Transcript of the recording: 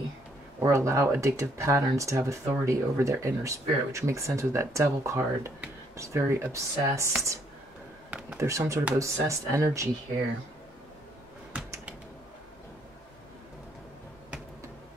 Or allow addictive patterns to have authority over their inner spirit, which makes sense with that devil card. It's very obsessed. There's some sort of obsessed energy here.